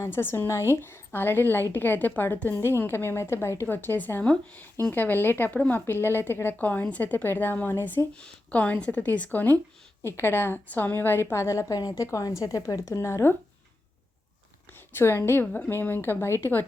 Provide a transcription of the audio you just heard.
Chances ఉన్నాయి. Already లైట్గా అయితే పడుతుంది. ఇంకా మేమైతే బయటకు వచ్చేసాము. ఇంకా వెళ్ళేటప్పుడు మా పిల్లలైతే ఇక్కడ కాయిన్స్ అయితే పెడదాము అనేసి కాయిన్స్ అయితే తీసుకొని ఇక్కడ స్వామివారి పాదాల పైన అయితే కాయిన్స్ అయితే పెడుతున్నారు. చూడండి, మేము ఇంకా బయటకు.